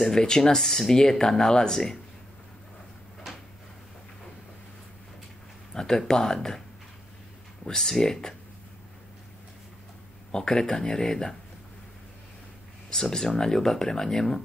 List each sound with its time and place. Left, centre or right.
0.1 s speech: centre
5.8 s speech: centre
7.6 s speech: centre
10.3 s speech: centre
12.9 s speech: centre